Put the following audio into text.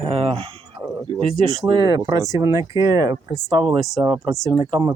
Підійшли працівники, представилися працівниками.